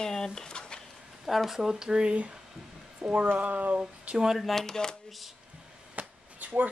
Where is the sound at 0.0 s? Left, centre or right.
Left.